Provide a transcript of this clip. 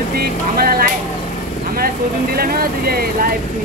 आम्हाला शोधून दिलं ना तुझे लाईफ.